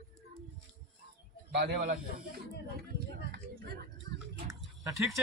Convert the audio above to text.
बाधे वाला छै। तऽ ठीक छै।